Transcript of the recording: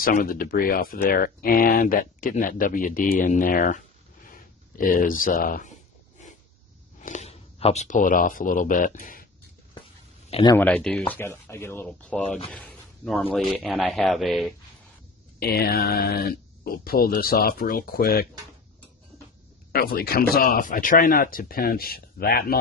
Some of the debris off of there, and that getting that WD in there is helps pull it off a little bit. And then what I do is I get a little plug normally, and I have and we'll pull this off real quick. Hopefully it comes off. I try not to pinch that much.